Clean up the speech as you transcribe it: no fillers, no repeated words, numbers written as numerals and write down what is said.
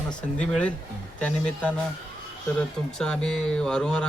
संधी मिळेल त्यानिमित्तानं. तर तुमचं आम्ही वारंवार.